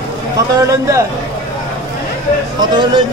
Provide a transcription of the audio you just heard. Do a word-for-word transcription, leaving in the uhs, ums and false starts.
কত হলেন দে? কত হলেন?